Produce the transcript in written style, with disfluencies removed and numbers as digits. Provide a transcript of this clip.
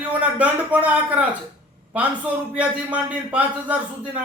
દંડ પણ આકરા છે, 500 રૂપિયાથી માંડીને 5000 સુધીના.